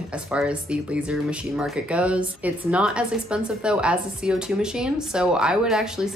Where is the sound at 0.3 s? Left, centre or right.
Centre.